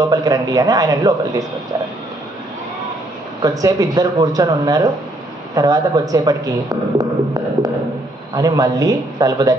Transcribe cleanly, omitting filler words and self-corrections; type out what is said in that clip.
లోపలికి రండి అని ఆయనను లోపలికి తీసుకొచ్చారు. కొద్దిసేపు ఇద్దరు కూర్చొని ఉన్నారు. తర్వాత కొద్దిసేపటికి అని మళ్ళీ తలుపు.